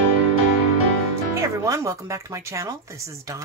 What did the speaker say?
Hey everyone, welcome back to my channel. This is Dawn.